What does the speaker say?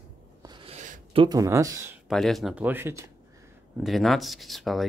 Тут у нас полезная площадь 12,5.